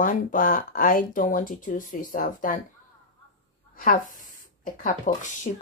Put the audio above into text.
But I don't want it too sweet, so I've done half a cup of sugar.